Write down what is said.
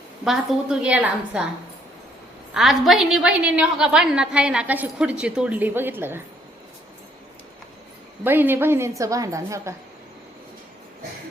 भात उतू गेला आमचा आज. बहिणी बहिणीने हो का भांडणात आहे ना, कशी खुर्ची तोडली बघितलं का? बहिणी बहिणींचं भांडण हो का.